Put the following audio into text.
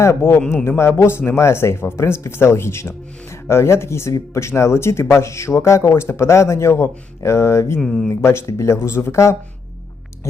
Бо, ну, немає боса, немає сейфа. В принципі, все логічно. Я такий собі починаю летіти, бачу чувака когось, нападаю на нього. Він, як бачите, біля грузовика.